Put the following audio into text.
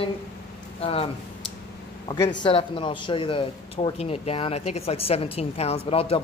I'll get it set up and then I'll show you the torquing it down. I think it's like 17 pounds, but I'll double